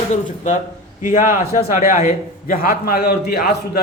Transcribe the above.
करू शकतात की ह्या अशा साड्या आहेत ज्या हात मागावरती आज सुद्धा.